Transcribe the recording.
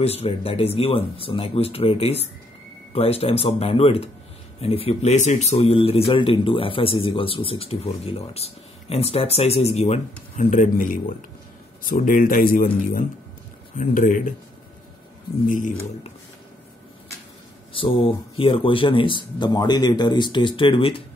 Nyquist rate that is given. So Nyquist rate is twice times of bandwidth, and if you place it, so you'll result into Fs is equals to 64 kilohertz, and step size is given 100 millivolt. So delta is even given 100 millivolt. So here question is, the modulator is tested with